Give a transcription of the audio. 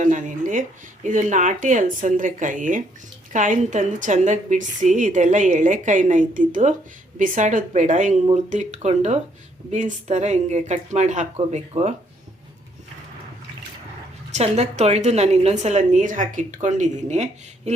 ನಾನಿಲ್ಲಿ ಇದು ನಾಟಿ ಅಲಸಂದೆ ಕಾಯಿ. ಕಾಯಿನ ತಂದು ಚೆಂದಾಗಿ ಬಿಡಿಸಿ, ಇದೆಲ್ಲ ಎಳೆಕಾಯಿನ ಇದ್ದಿದ್ದು ಬಿಸಾಡೋದು ಬೇಡ. ಹಿಂಗೆ ಮುರಿದಿಟ್ಕೊಂಡು ಬೀನ್ಸ್ ಥರ ಹಿಂಗೆ ಕಟ್ ಮಾಡಿ ಹಾಕ್ಕೋಬೇಕು. ಚೆಂದಾಗಿ ತೊಳೆದು ನಾನು ಇನ್ನೊಂದು ಸಲ ನೀರು ಹಾಕಿ ಇಟ್ಕೊಂಡಿದ್ದೀನಿ. ಇಲ್ಲಿ.